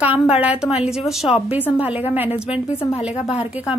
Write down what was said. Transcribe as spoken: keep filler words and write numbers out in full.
काम बढ़ा है तो मान लीजिए वो शॉप भी संभालेगा, मैनेजमेंट भी संभालेगा, बाहर के काम।